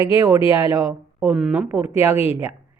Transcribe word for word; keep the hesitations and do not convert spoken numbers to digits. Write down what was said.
ഓടിയാലോ ഒന്നും പൂർത്തിയാകുകയില്ല.